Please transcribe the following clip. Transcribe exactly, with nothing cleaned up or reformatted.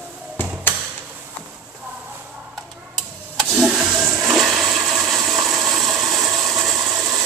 (no speech)